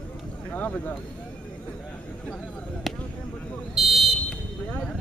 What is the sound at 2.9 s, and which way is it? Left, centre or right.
Speech, centre.